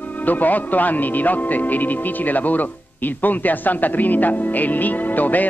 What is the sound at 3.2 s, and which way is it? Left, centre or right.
Music, left.